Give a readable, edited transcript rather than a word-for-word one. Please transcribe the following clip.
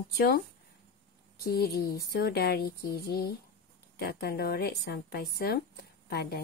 Kiri. So dari kiri kita akan lorek sampai sempadan.